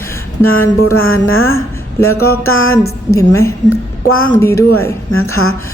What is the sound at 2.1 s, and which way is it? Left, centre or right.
Speech, left.